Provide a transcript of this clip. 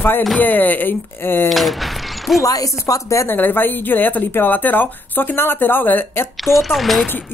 Vai ali pular esses quatro tetos, né, galera? Ele vai ir direto ali pela lateral. Só que na lateral, galera, é totalmente